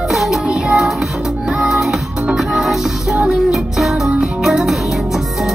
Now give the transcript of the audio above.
My crush 초능력처럼 거대한.